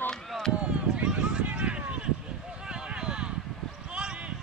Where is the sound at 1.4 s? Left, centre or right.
Centre.